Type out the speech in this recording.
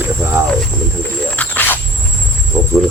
ฟ้าวมันทันได้แล้ว 60